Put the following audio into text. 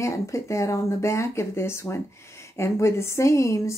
And put that on the back of this one. And with the seams,